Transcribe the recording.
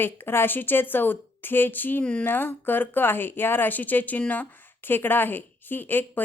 राशीचे चौथे चिन्ह कर्क आहे. या राशीचे चिन्ह खेकडा आहे. ही एक.